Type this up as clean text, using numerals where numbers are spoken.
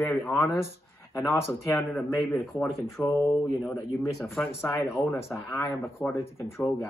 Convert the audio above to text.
Very honest, and also telling them that maybe the quality control, you know, that you miss the front side, the owner side. I am the quality control guy.